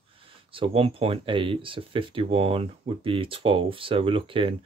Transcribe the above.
So 1.8, so 51 would be 12. So we're looking